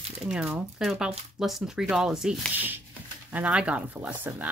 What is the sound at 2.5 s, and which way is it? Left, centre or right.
Speech, right.